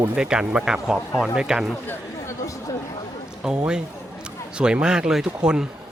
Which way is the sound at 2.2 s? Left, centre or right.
Left.